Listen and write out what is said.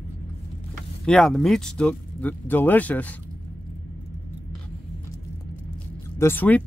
Yeah, the meat's delicious. The sweet